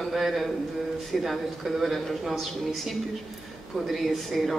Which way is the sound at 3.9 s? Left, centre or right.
Centre.